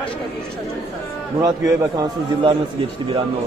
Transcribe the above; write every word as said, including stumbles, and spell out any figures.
Başka bir çocuktu. Murat Göğebakan'sız yıllar nasıl geçti bir anne olarak?